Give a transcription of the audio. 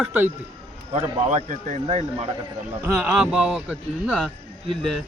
ಅಷ್ಟು ಐತಿ. ಒಟ್ಟು ಭಾವೈಕ್ಯತೆಯಿಂದ ಇಲ್ಲಿ ಮಾಡಕತ್ತಿರಲ್ಲ. ಆ ಭಾವಕತೆಯಿಂದ ಇಲ್ಲೇ.